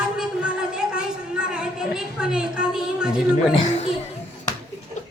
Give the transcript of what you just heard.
आज मी तुम्हाला जे काही सांगणार आहे ते नीटपणे ऐकावी ही माझी नम्र विनंती.